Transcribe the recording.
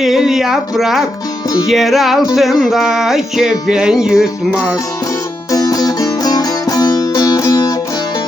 Yaprak yer altında kefen yutmaz.